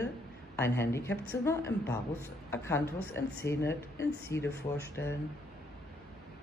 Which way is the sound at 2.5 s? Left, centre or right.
Centre.